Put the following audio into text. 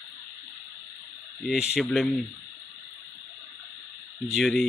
ये शिवलिंग ज्यूरी।